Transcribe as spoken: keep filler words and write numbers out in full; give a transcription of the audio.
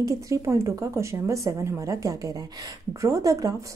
कि three point two का question number seven हमारा क्या कह रहा है, draw the graph.